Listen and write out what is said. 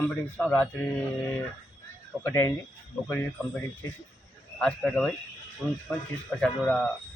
Complete ఇస్తాం. రాత్రి 1 అయింది. 1 కంప్లీట్ ఇచ్చేసి హాస్పిటల్ పోయి చూపించుకొని తీసుకొచ్చి అది కూడా.